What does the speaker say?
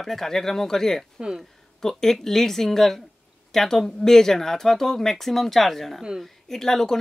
આપણે કાર્યક્રમો કરીએ તો એક લીડ સિંગર ક્યાં તો બે જણા અથવા તો મેક્સિમમ ચાર જણા, એટલા લોકોને.